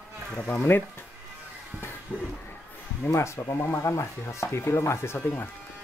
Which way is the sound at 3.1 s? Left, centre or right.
Left.